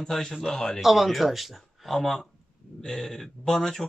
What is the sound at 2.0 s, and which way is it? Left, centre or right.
Speech, centre.